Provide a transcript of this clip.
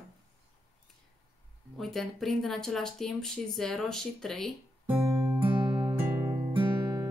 Uite, prind în același timp și 0 și 3.